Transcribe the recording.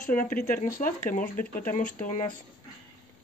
Что она приторно-сладкая, может быть, потому что у нас